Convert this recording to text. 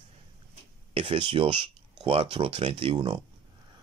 Efesios 4:31.